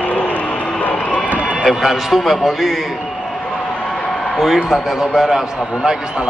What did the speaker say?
Ευχαριστούμε πολύ που ήρθατε εδώ πέρα στα βουνά και στα